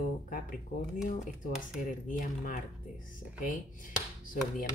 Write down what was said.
Capricornio, esto va a ser el día martes, ¿ok? So, el día